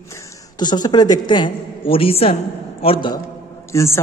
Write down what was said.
तो सबसे पहले देखते हैं ओरिजिन और द.